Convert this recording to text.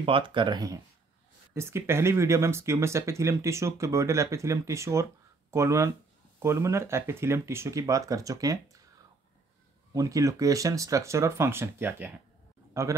बात कर रहे हैं। इसकी पहली वीडियो में हम squamous epithelium tissue, cuboidal epithelium tissue और columnar epithelium tissue की बात कर चुके हैं। उनकी लोकेशन, स्ट्रक्चर और फंक्शन क्या क्या है। अगर